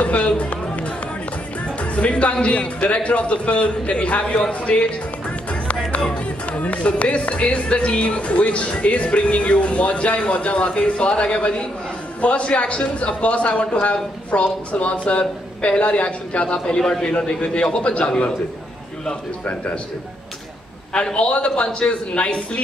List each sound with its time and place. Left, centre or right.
0.0 s run: left
1.8 s speech: left
5.9 s music: left
6.1 s speech: left
16.5 s speech: centre
19.4 s speech: left
20.9 s speech: left